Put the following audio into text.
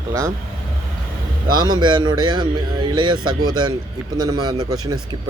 பார்க்கலாம். ராமபிரானுடைய இளைய சகோதரன். இப்போ தான் நம்ம அந்த கொஸ்டினை ஸ்கிப்.